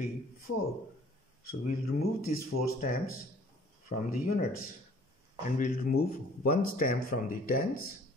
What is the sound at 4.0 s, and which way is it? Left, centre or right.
A man's voice, left.